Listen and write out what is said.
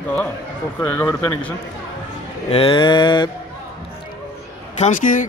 Það, fólk er eitthvað fyrir peninginn sinn. Kannski.